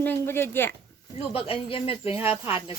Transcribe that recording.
หนึ่งบ่เยอะแยะ ลูกบักอันนี้เม็ดเป็นหาผ่าน